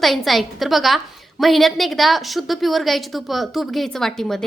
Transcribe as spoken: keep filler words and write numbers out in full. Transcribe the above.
ताईंचं ऐकते. तर बघा, महिन्यातनं एकदा शुद्ध प्युअर गाईचे तूप तूप घ्यायचं वाटीमध्ये.